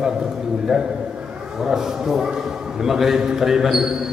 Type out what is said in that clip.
الدرك اللي ولات، وراه شفتوا المغرب تقريبا.